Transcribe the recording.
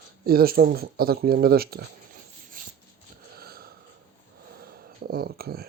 I zresztą atakujemy resztę. Ok.